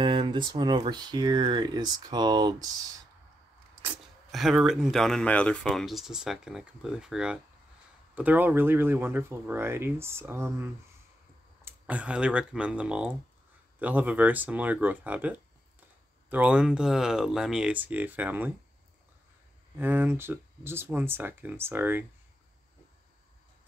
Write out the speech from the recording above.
And this one over here is called, I have it written down in my other phone, just a second, I completely forgot. But they're all really, really wonderful varieties. I highly recommend them all. They all have a very similar growth habit. They're all in the Lamiaceae family. And just one second, sorry.